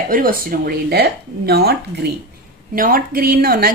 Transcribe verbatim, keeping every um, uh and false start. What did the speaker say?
ഒരു ക്വസ്റ്റ്യനും കൂടിയുണ്ട്. Not green. Not green എന്ന് പറഞ്ഞാൽ.